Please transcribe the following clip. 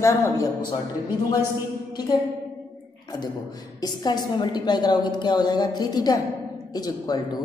रहा हूँ, अभी आपको शॉर्ट ट्रिक भी दूंगा इसकी, ठीक है। अब देखो इसका इसमें मल्टीप्लाई कराओगे तो क्या हो जाएगा, 3 theta is equal to.